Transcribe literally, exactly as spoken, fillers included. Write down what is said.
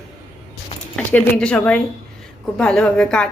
আজকের দিনটা সবাই খুব ভালোভাবে কাট।